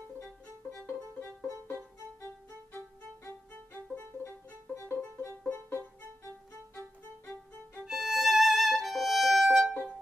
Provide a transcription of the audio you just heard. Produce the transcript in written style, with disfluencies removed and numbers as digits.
(no speech)